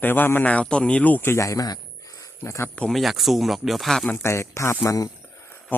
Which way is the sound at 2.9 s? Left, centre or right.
Centre.